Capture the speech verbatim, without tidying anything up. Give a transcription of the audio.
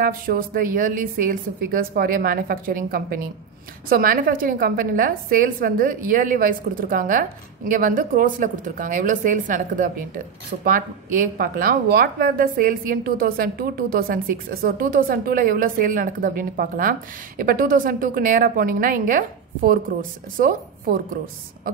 Graph shows the yearly sales figures for a manufacturing company. So manufacturing கம்பெனியில் sales வந்து yearly wise கொடுத்துருக்காங்க. இங்கே வந்து க்ரோர்ஸில் கொடுத்துருக்காங்க, எவ்வளோ சேல்ஸ் நடக்குது அப்படின்ட்டு. So part A பார்க்கலாம். What were the sales in two thousand two two thousand six? So two thousand டூவில் எவ்வளோ சேல் நடக்குது அப்படின்னு பார்க்கலாம். இப்போ டூ தௌசண்ட் டூக்கு நேராக போனீங்கன்னா இங்கே four crores. So four crores.